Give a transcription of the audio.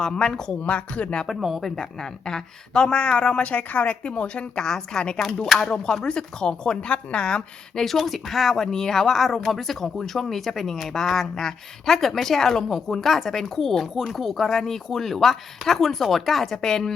ความมั่นคงมากขึ้นนะเปิ้ลมองว่าเป็นแบบนั้นนะคะต่อมาเรามาใช้ Character Emotion Cards ค่ะในการดูอารมณ์ความรู้สึกของคนธาตุน้ำในช่วง 15 วันนี้นะคะว่าอารมณ์ความรู้สึกของคุณช่วงนี้จะเป็นยังไงบ้างนะถ้าเกิดไม่ใช่อารมณ์ของคุณก็อาจจะเป็นคู่ของคุณคู่กรณีคุณ หรือว่าถ้าคุณโสดก็อาจจะเป็น